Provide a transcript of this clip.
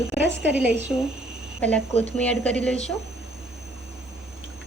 Crush કરી લઈશું. પહેલાં કોથમીર એડ કરી લઈશું.